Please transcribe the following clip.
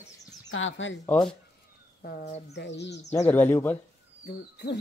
काफल और दही। मैं घर वाली ऊपर।